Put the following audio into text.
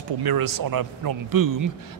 Mirrors on a long boom.